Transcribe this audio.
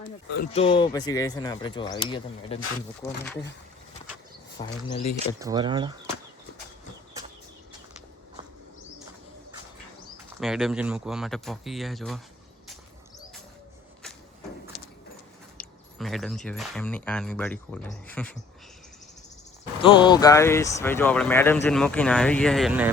તો પછી ગઈ છે ને આપણે જો આવી ગયા હતા મેડમ છે મૂકવા માટે ફાઇનલી અઠવારાણા. મેડમજીને મૂકવા માટે પહોંચી ગયા. જો મેડમ છે હવે એમની આની બાડી ખોલે. તો ગાઈસ ભાઈ, જો આપણે મેડમજીને મૂકીને આવી ગયા અને.